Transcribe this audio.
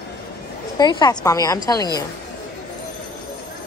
It's very fast, Mommy, I'm telling you.